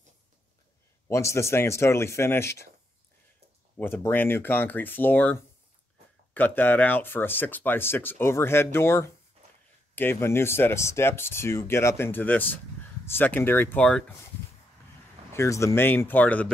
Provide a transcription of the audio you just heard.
Once this thing is totally finished with a brand new concrete floor, cut that out for a 6x6 overhead door. Gave him a new set of steps to get up into this secondary part. Here's the main part of the